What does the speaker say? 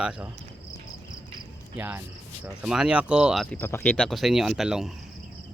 Taas, oh. Yan. So samahan niyo ako at ipapakita ko sa inyo ang talong.